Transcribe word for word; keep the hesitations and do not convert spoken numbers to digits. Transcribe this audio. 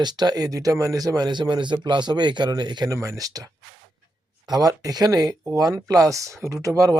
মাইনাসটা এই দুইটা মাইনাসে মাইনাসে মাইনাসে প্লাস হবে, এই কারণে এখানে মাইনাসটা। আবার এখানে one plus root over.